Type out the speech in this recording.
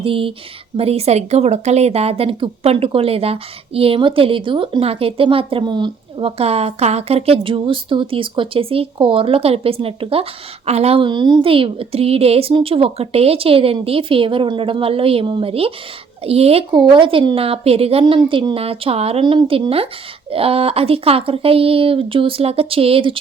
అది మరి సరిగ్గా ఉడకలేదా, దానికి ఉప్పు అంటుకోలేదా ఏమో తెలీదు. నాకైతే మాత్రము ఒక కాకరకాయ జ్యూస్ తీసుకొచ్చేసి కూరలో కలిపేసినట్టుగా అలా ఉంది. 3 డేస్ నుంచి ఒకటే చేదండి. ఫీవర్ ఉండడం వల్ల ఏమో మరి. ఏ కూర తిన్నా, పెరుగన్నం తిన్నా, చారన్నం తిన్నా అది కాకరకాయ జ్యూస్ లాగా చేదు.